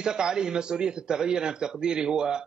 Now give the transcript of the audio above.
تقع عليه مسؤولية التغيير أنا في تقديري هو.